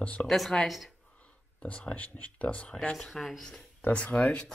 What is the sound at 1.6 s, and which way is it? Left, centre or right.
Speech, left.